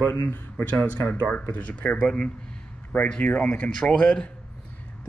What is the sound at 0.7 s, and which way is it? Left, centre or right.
Speech, left.